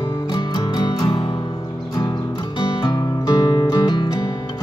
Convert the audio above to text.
(no speech)